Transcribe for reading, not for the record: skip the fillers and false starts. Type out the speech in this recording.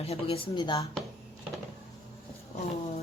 해보겠습니다.